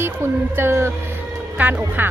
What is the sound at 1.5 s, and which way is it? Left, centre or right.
Speech, right.